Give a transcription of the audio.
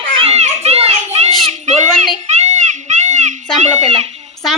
બોલવાનું નહીં, સાંભળો પહેલા.